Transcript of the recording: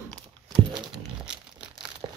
Yeah.